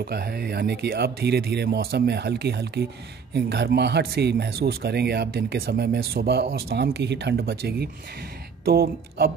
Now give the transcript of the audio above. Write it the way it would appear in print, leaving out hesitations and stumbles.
चुका है, यानी कि अब धीरे धीरे मौसम में हल्की हल्की गर्माहट सी महसूस करेंगे आप दिन के समय में। सुबह और शाम की ही ठंड बचेगी। तो अब।